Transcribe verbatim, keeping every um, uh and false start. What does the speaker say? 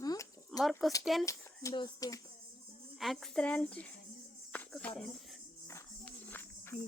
More questions. എന്ത് question? Excellent questions.